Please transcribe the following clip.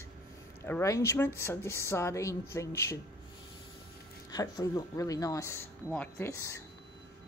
Arrangement. So this sardine thing should hopefully look really nice like this.